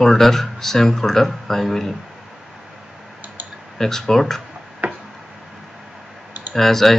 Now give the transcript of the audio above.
Folder, same folder, I will export. As I